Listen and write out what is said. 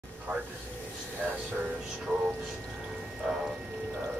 Heart disease, cancer, strokes,